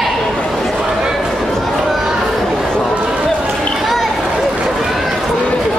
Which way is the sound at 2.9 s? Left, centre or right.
Right.